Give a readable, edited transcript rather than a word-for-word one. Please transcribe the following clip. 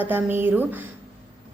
మీరు.